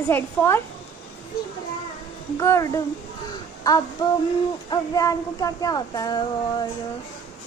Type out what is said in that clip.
Z for good. अब अव्यान को क्या क्या आता है और?